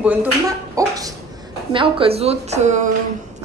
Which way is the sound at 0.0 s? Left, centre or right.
Centre.